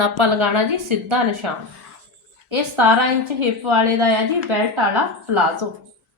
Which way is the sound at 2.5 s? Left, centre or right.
Right.